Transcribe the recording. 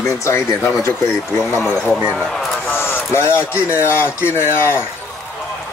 面站一点，他们就可以不用那么后面了。来啊，进来啊，进来啊！